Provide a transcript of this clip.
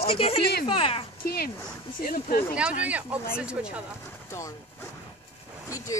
Stick your head in the fire. Kim, this is the perfect Now we're doing it opposite to each other. Don't. If you do.